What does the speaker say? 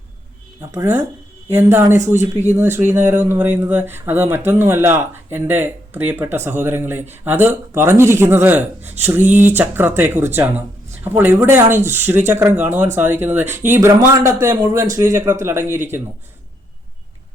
അപ്പോൾ എന്താണ് സൂചിപ്പിക്കുന്നത് ശ്രീനഗരം എന്ന് പറയുന്നത്? അത് മറ്റൊന്നുമല്ല എന്റെ പ്രിയപ്പെട്ട സഹോദരങ്ങളെ, അത് പറഞ്ഞിരിക്കുന്നത് ശ്രീചക്രത്തെക്കുറിച്ചാണ്. അപ്പോൾ എവിടെയാണ് ഈ ശ്രീചക്രം കാണുവാൻ സാധിക്കുന്നത്? ഈ ബ്രഹ്മാണ്ടത്തെ മുഴുവൻ ശ്രീചക്രത്തിൽ അടങ്ങിയിരിക്കുന്നു.